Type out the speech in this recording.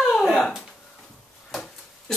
Yeah.